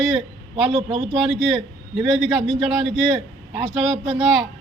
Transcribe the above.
వాళ్ళు ప్రభుత్వానికి నివేదిక అందించడానికి రాష్ట్ర వ్యాప్తంగా.